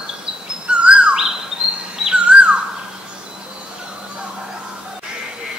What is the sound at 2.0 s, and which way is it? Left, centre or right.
Bird vocalization, centre.